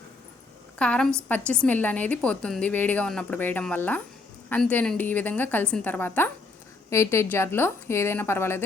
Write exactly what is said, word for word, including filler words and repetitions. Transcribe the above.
కారం పచ్చి స్మెల్ అనేది పోతుంది వేడిగా ఉన్నప్పుడు వేయడం వల్ల. అంతేనండి. ఈ విధంగా కలిసిన తర్వాత ఎయిట్ ఎయిట్ జార్లో ఏదైనా పర్వాలేదు.